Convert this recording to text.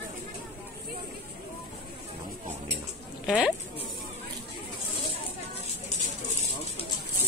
なんかねえな。え？